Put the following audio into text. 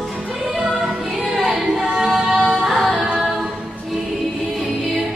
We are here and now. Here.